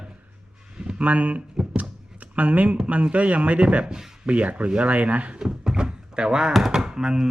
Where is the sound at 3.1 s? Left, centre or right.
Right.